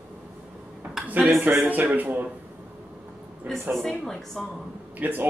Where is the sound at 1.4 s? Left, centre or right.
Right.